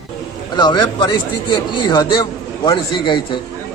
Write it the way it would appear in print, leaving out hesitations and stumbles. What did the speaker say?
એટલે હવે પરિસ્થિતિ એટલી હદે વણસી ગઈ છે.